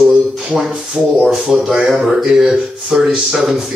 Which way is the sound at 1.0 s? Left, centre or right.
Right.